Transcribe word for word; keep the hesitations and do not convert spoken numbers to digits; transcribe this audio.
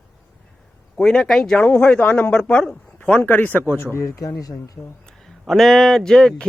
કોઈને કંઈક જાણવું હોય તો આ નંબર પર ફોન કરી શકો છો. દેડકાની સંખ્યા. અને જે.